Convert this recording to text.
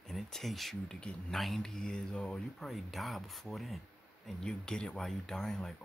And it takes you to get 90 years old. You probably die before then. And you get it while you're dying, like,